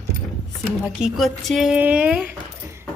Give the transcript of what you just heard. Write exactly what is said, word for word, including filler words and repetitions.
Simba কি করছে?